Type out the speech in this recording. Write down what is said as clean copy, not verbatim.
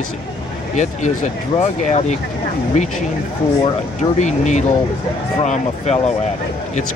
It is a drug addict reaching for a dirty needle from a fellow addict. It's